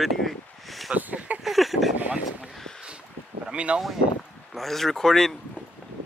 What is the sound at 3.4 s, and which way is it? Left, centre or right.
Speech, right.